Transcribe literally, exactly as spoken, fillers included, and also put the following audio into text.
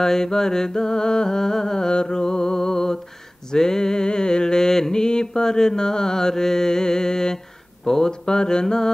Вардарот, зелени парнаре, под парнаре.